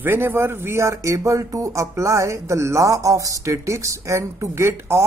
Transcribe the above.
Whenever we are able to apply the law of statics and to get all